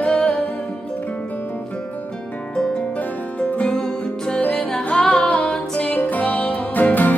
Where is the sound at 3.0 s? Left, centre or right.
Left.